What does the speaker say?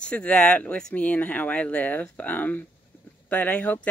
To that with me and how I live. But I hope